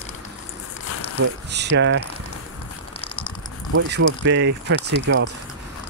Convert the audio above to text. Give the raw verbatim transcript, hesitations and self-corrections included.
which uh, which would be pretty good.